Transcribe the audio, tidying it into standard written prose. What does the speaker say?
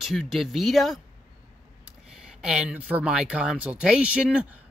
To DaVita and for my consultation.